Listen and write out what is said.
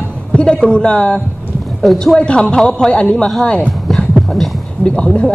ที่ได้กรุณา ช่วยทำ PowerPoint อันนี้มาให้ ขอดึงออกได้ไหม